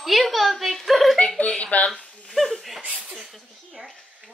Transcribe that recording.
You got a big booty. Big booty bum.